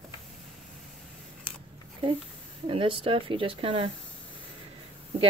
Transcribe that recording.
Okay, and this stuff you just kind of